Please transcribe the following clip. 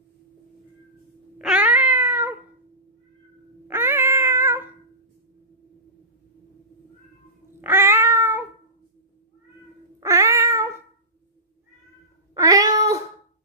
(no speech)